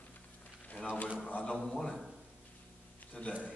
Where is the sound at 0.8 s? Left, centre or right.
Left.